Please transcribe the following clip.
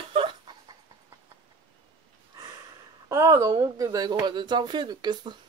아, 너무 웃긴다, 이거 완전 창피해 죽겠어.